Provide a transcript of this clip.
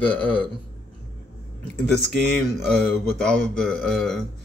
The scheme with all of the